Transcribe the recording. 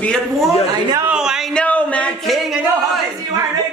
Be at 1. I know, Matt King. I know how busy you are.